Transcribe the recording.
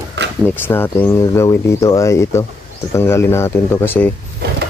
Next natin gagawin dito ay ito. Tatanggalin natin to kasi.